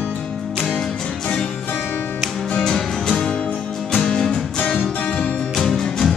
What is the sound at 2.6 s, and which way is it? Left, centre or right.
Music, centre.